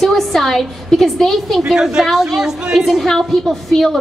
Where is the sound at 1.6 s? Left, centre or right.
Centre.